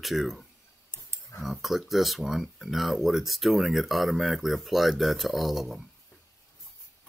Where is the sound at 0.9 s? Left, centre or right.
Left.